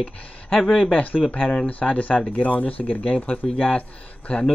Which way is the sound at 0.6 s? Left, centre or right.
Centre.